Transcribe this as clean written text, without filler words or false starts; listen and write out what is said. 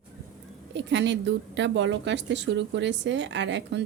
এখানে দুধটা বলক আসতে শুরু করেছে। আর এখন